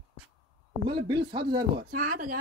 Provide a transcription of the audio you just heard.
मतलब बिल 7000 को। 7000।